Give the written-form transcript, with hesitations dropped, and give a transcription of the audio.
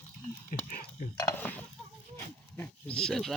Sarap.